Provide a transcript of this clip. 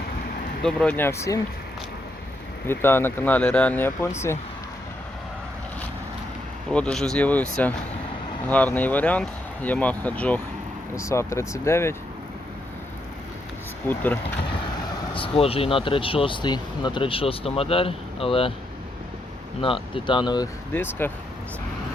Доброго дня всім! Вітаю на каналі Реальні Японці. В продажу з'явився гарний варіант Yamaha Jog SA39. Скутер схожий на 36 модель, але на титанових дисках.